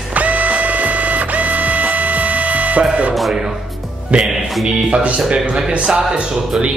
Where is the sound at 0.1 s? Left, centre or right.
Right.